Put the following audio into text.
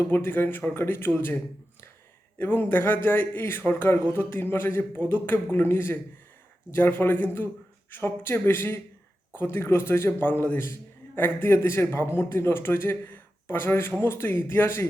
অন্তর্বর্তীকালীন সরকারই চলছে। এবং দেখা যায় এই সরকার গত 3 মাসে যে পদক্ষেপগুলো নিয়েছে, যার ফলে কিন্তু সবচেয়ে বেশি ক্ষতিগ্রস্ত হয়েছে বাংলাদেশ। একদিকে দেশের ভাবমূর্তি নষ্ট হয়েছে, পাশাপাশি সমস্ত ইতিহাসই।